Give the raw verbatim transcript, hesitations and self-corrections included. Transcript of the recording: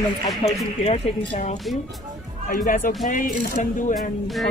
Have taking care, taking care of you. Are you guys okay in Chengdu and?